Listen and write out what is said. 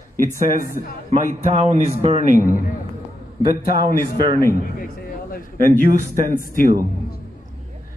It says, "My town is burning, the town is burning, and you stand still."